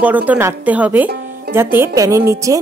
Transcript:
অনবরত নাড়তে হবে যাতে প্যানের নিচে